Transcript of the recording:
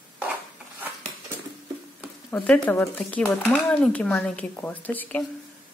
Вот это вот такие вот маленькие-маленькие косточки.